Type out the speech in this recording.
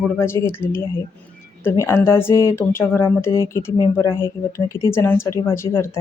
भाजी घेतलेली आहे. तुम्ही अंदाजे तुमच्या घरामध्ये किती मेंबर आहे किंवा तुम्ही किती जणांसाठी भाजी करताय.